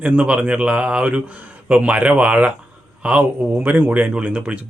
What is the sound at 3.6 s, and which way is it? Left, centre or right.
Speech, right.